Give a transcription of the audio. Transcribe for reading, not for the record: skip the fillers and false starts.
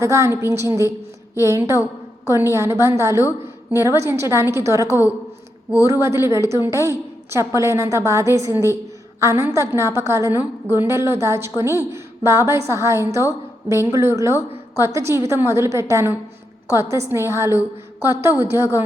బాధగా అనిపించింది. ఏంటో కొన్ని అనుబంధాలు నిర్వచించడానికి దొరకవు. ఊరు వదిలి వెళుతుంటే చెప్పలేనంత బాధేసింది. అనంత జ్ఞాపకాలను గుండెల్లో దాచుకొని బాబాయ్ సహాయంతో బెంగుళూరులో కొత్త జీవితం మొదలుపెట్టాను. కొత్త స్నేహాలు, కొత్త ఉద్యోగం.